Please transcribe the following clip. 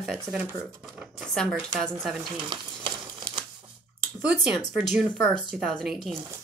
Benefits have been approved. December 2017. Food stamps for June 1st, 2018.